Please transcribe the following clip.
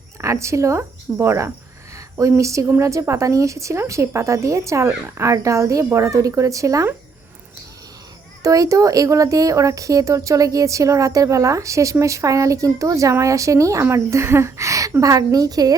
আর ছিল বড়া। ওই মিষ্টি কুমড়ার যে পাতা নিয়ে এসেছিলাম সেই পাতা দিয়ে চাল আর ডাল দিয়ে বড়া তৈরি করেছিলাম। তো এই তো এগুলো দিয়ে ওরা খেয়ে তো চলে গিয়েছিল রাতের বেলা। শেষমেশ ফাইনালি কিন্তু জামাই আসেনি, আমার ভাগ্নি খেয়ে।